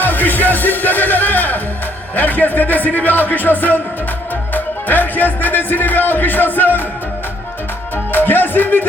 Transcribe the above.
Alkış gelsin dedelere. Herkes dedesini bir alkışlasın. Herkes dedesini bir alkışlasın. Gelsin bir.